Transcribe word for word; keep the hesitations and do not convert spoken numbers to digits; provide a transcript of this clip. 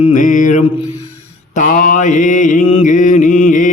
நேரம். தாயே இங்கு நீயே.